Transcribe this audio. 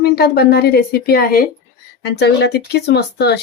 मिनिटात बनणारी रेसिपी आहे आणि चवीला तितकीच मस्त.